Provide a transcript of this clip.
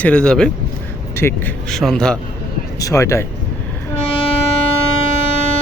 ছেড়ে যাবে ঠিক সন্ধ্যা 6টায়।